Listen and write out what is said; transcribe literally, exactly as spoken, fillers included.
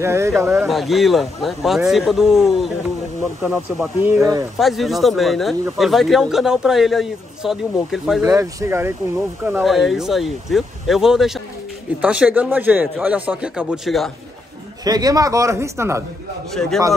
E aí, galera? Maguila, né? Participa do, do, do canal do seu Batinga. É, faz vídeos também, né? Ele vai criar um canal pra ele aí, só de humor, que ele faz. Em breve chegarei com um novo canal aí. é É isso aí, viu? Eu vou deixar. E tá chegando mais gente. Olha só quem acabou de chegar. Cheguemos agora, viu, danado? Cheguemos.